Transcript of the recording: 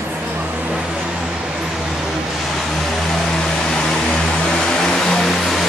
(no speech)